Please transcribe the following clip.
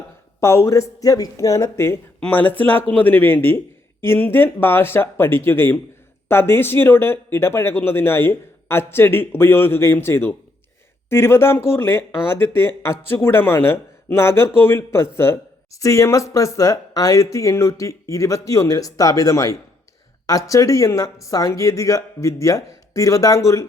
പൗരസ്ത്യ വിജ്ഞാനത്തെ മനസ്സിലാക്കുന്നതിന് വേണ്ടി ഇന്ത്യൻ ഭാഷ പഠിക്കുകയും തദ്ദേശീയരോട് ഇടപഴകുന്നതിനായി അച്ചടി ഉപയോഗിക്കുകയും ചെയ്തു. തിരുവിതാംകൂറിലെ ആദ്യത്തെ അച്ചുകൂടമാണ് നാഗർകോവിൽ press. CMS press 1821-ൽ സ്ഥാപിതമായി. അച്ചടി എന്ന സാങ്കേതിക വിദ്യ തിരുവിതാംകൂറിൽ.